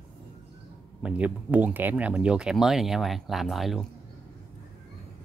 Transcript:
Mình buông kẽm ra mình vô kẽm mới này nha các bạn, làm lại luôn.